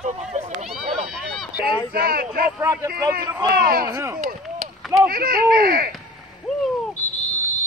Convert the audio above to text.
Come on, Proctor, go to the ball. Low, move. Woo.